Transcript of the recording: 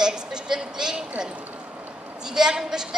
Selbstbestimmt leben könnten. Sie wären bestimmt.